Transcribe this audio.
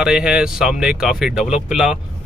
रहे हैं। सामने काफ़ी डेवलप विला।